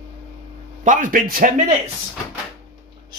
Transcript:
That has been 10 minutes.